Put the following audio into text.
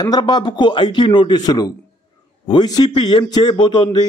చంద్రబాబుకు IT నోటీసులు, YCP ఏం చేయబోతోంది?